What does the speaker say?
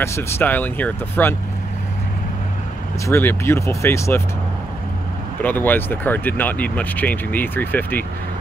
Aggressive styling here at the front. It's really a beautiful facelift, but otherwise the car did not need much changing. The E350.